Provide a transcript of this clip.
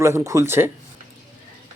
এখন খুলছে।